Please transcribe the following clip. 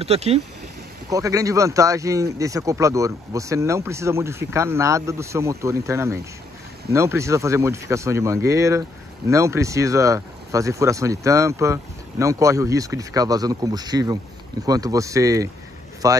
Aqui, qual que é a grande vantagem desse acoplador? Você não precisa modificar nada do seu motor internamente. Não precisa fazer modificação de mangueira, não precisa fazer furação de tampa, não corre o risco de ficar vazando combustível enquanto você faz.